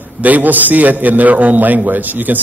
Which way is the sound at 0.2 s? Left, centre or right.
Right.